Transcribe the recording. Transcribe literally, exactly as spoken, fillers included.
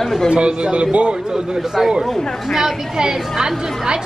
Told us to look at the board. Told us to look at the board. No, because I'm just, I.